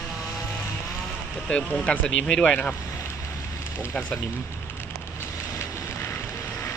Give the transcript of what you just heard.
จะเติมผงกันสนิมให้ด้วยนะครับ ผงกันสนิม